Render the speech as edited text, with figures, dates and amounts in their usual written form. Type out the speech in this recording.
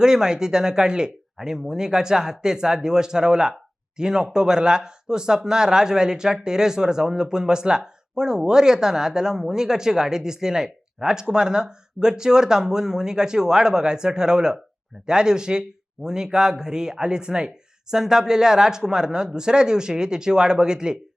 सगळी माहिती त्यानं काढली आणि मोनिकाच्या हत्येचा दिवस ठरवला. 3 ऑक्टोबरला तो सपना राज व्हॅलीच्या टेरेसवर जाऊन लपून बसला. पण वर येताना त्याला मोनिकाची गाडी दिसली नाही. राजकुमारनं गच्चीवर थांबून मोनिकाची वाट बघायचं ठरवलं. पण त्या दिवशी मोनिका घरी आलीच नाही. संतापलेल्या राजकुमारनं दुसऱ्या दिवशीही तिची वाट बघितली.